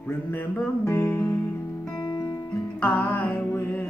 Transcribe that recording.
Remember me, and I will.